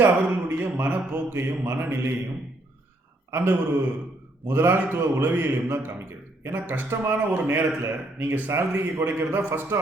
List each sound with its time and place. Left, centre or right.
0.0 s speech: right
3.3 s a man's voice: right